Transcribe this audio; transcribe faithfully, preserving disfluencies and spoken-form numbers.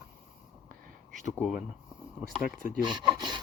Штуковина. Ось так це діло.